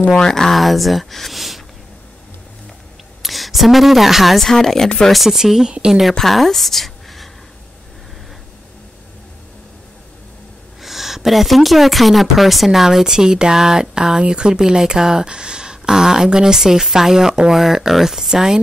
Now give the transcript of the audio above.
More as somebody that has had adversity in their past. But I think you're a kind of personality that you could be like a, I'm going to say fire or earth sign.